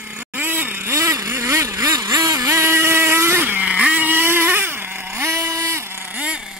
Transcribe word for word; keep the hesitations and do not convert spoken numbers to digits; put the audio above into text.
(no speech)